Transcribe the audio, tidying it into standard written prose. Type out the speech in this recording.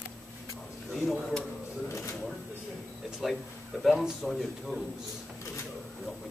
Lean over a little bit more. It's like the balance is on your toes. You know, when